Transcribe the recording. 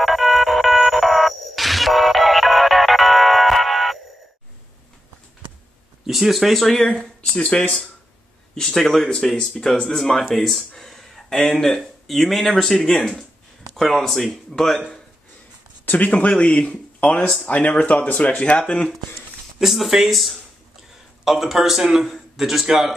You see this face right here? You see this face? You should take a look at this face because this is my face. And you may never see it again, quite honestly. But to be completely honest, I never thought this would actually happen. This is the face of the person that just got